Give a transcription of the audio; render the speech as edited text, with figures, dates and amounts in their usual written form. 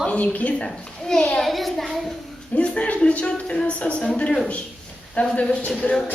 І Нікіта? Не, я не знаю. Не знаєш, для чого твій насос, Андрюш? Там, де ви в чотирьох.